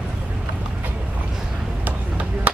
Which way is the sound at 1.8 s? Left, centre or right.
Right.